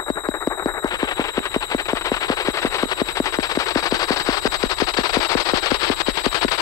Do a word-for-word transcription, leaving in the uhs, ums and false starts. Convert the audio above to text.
(no speech)